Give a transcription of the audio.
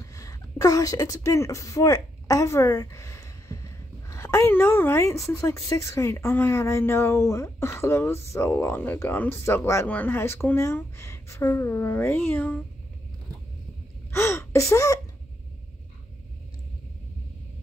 Gosh, it's been forever. I know, right? Since like 6th grade. Oh my god, I know. That was so long ago. I'm so glad we're in high school now. For real. Is that?